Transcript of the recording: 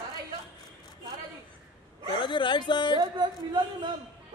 Sara ji right side. Wait, मिला नहीं ma'am.